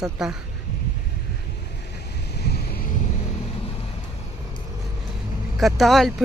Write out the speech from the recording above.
Красота. Катальпы.